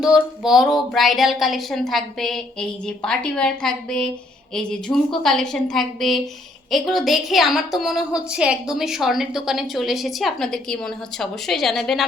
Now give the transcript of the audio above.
সুন্দর বড় bridal collection থাকবে, এই যে পার্টি ওয়্যার থাকবে, এই যে ঝুমকো কালেকশন থাকবে। এগুলো দেখে আমার তো মনে হচ্ছে একদমই স্বর্ণের দোকানে চলে এসেছি। আপনাদের কি মনে হচ্ছে অবশ্যই জানাবেন।